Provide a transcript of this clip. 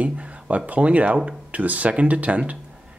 By pulling it out to the second detent.